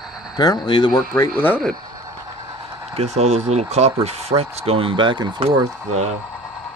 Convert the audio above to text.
Apparently they work great without it. I guess all those little copper frets going back and forth.